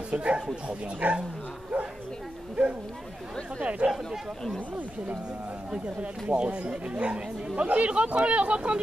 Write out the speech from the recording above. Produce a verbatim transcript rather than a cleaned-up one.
Seul sans faute, je crois bien. Je crois qu'elle avait déjà la faute de toi. Non, et puis elle est regarde Trois refus éliminés. Recule, reprends-le, reprends.